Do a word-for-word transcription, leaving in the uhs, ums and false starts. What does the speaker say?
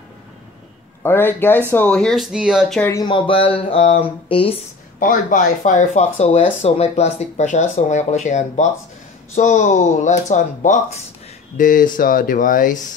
Alright guys, so here's the uh, Cherry Mobile um, Ace powered by Firefox O S. So may plastic pa siya. So ngayon ko lang siya i-unbox. So let's unbox this uh, device.